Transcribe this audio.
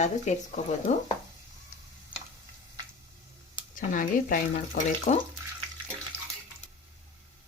ಅದು ಸೇರಿಸ್ಕೋಬೋದು. ಚೆನ್ನಾಗಿ ಫ್ರೈ ಮಾಡ್ಕೋಬೇಕು.